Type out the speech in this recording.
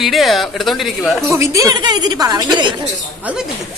Video എടുത്തോണ്ടിരിക്കുക. വിദ്യ എടുക്കാൻ ഇച്ചിരി പറ, ഭയങ്കര അത് പറ്റത്തില്ല.